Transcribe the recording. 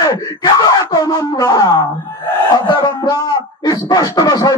কেন এত মামলা? অতএব আমরা স্পষ্ট ভাষায়।